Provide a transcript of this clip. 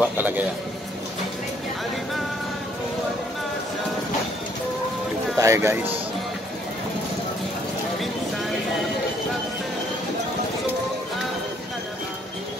Talaga yan. Dito tayo, guys.